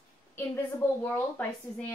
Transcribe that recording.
Invisible World by Suzanne